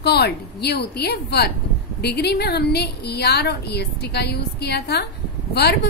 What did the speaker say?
Called, ये होती है वर्ब। डिग्री में हमने ER और EST का यूज किया था। वर्ब।